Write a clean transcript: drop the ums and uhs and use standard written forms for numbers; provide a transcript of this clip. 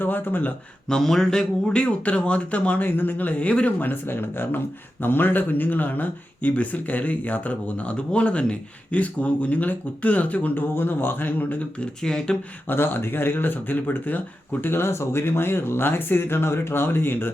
ഉത്തരവാദിത്തമല്ല, നമ്മളുടെ കൂടി ഉത്തരവാദിത്തമാണ് എന്ന് നിങ്ങൾ ഏവരും മനസ്സിലാക്കണം. കാരണം നമ്മളുടെ കുഞ്ഞുങ്ങളാണ് ഈ ബസ്സിൽ കയറി യാത്ര പോകുന്നത്. അതുപോലെ തന്നെ ഈ സ്കൂൾ കുഞ്ഞുങ്ങളെ കുത്തി നിറച്ച് കൊണ്ടുപോകുന്ന വാഹനങ്ങളുണ്ടെങ്കിൽ തീർച്ചയായിട്ടും അത് അധികാരികളുടെ ശ്രദ്ധയിൽപ്പെടുത്തുക. കുട്ടികളെ സൗകര്യമായി റിലാക്സ് ചെയ്തിട്ടാണ് അവർ ട്രാവൽ ചെയ്യേണ്ടത്.